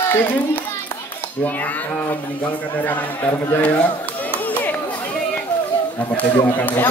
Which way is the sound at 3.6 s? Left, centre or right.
Left.